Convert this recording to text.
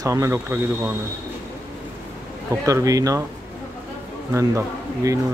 सामने डॉक्टर की दुकान है, डॉक्टर वीना नंदा, वीनू।